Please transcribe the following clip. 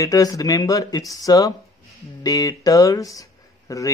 Debtors, remember it's a debtors.